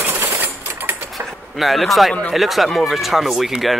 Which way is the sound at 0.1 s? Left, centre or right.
Right.